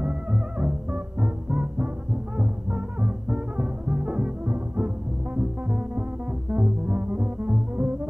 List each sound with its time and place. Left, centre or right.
0.6 s music: right
3.0 s music: centre
6.5 s music: centre
7.7 s double bass: right